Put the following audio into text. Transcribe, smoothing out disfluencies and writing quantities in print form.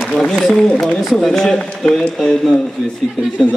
Hlavně jsou lidé. Takže to je ta jedna z věcí, které jsem